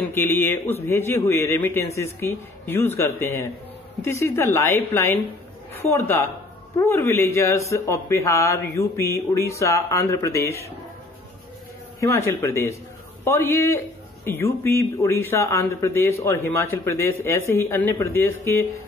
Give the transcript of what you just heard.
के लिए उस भेजे हुए रेमिटेंसेस की यूज करते हैं। This is the life line for the poor villagers of Bihar, UP, Orissa, Andhra Pradesh, Himachal Pradesh. और ये यूपी, उड़ीसा, आंध्र प्रदेश और हिमाचल प्रदेश ऐसे ही अन्य प्रदेश के।